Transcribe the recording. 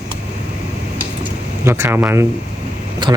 ราคามันเท่าไหร่